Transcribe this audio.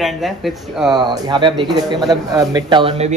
Brands हैं। फिर यहाँ पे आप देख ही सकते हैं, मतलब मिड टावर में भी।